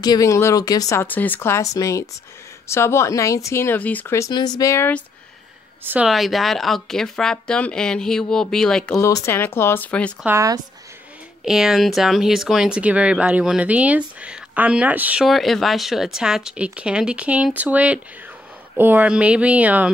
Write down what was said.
Giving little gifts out to his classmates. So I bought 19 of these Christmas bears. So like that, I'll gift wrap them and he will be like a little Santa Claus for his class. And he's going to give everybody one of these. I'm not sure if I should attach a candy cane to it or maybe